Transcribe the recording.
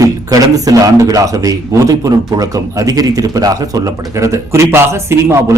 கடந்த சில ஆண்டுகளாகவே போதைப்பொருள் புழக்கம் அதிகரித்திருப்பதாக சொல்லப்படுகிறது. குறிப்பாக சினிமா.